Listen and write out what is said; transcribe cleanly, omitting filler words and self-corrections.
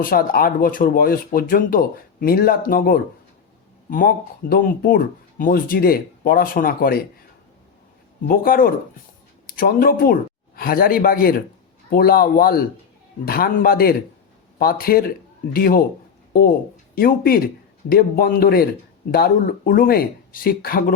নওশাদ 8 বছর বয়স পর্যন্ত মিল্লাতনগর মকদমপুর মসজিদে পড়াশোনা করে। বোকারোর চন্দ্রপুর, হাজারিবাগের পোলাওয়াল, ধানবাদের পাথেরডিহ ও ইউপির দেববন্দরের দারুল উলুমে শিক্ষা।